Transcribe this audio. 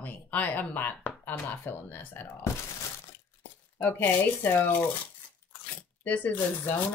Me. I'm not feeling this at all. Okay, so this is a